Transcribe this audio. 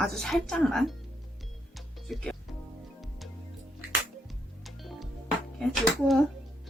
아주 살짝만 해줄게요. 이렇게 해주고.